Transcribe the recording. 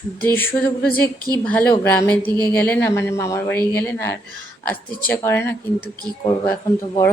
দৃশ্যগুলো যে কি ভালো, গ্রামের দিকে গেলে না, মানে মামার বাড়ি গেলে না আর আসতে ইচ্ছা করে না, কিন্তু কি করব, এখন তো বড়।